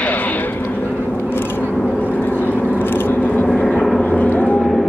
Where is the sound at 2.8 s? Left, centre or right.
Left.